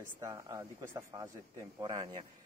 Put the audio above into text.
Di questa fase temporanea.